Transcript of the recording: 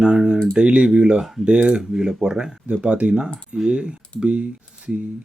நான் டெய்லி வியூவில், டே வியூவில் போடுறேன். இதை பார்த்தீங்கன்னா A B C.